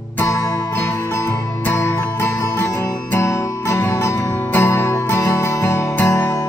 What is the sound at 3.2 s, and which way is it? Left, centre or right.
Music, left.